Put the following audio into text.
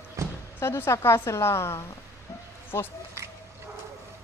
S-a dus acasă la fost.